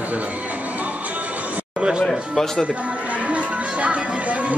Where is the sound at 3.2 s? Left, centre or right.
Right.